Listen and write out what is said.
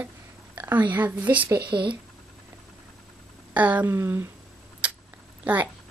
I have this bit here, like